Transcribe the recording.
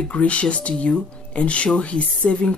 Gracious to you and show his saving.